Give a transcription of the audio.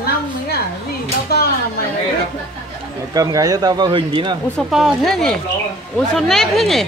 Cầm cái cho tao vào hình tí nào. Ôi sao to thế nhỉ? Ôi sao nét thế nhỉ?